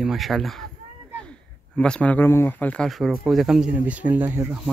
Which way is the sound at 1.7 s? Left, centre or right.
Centre.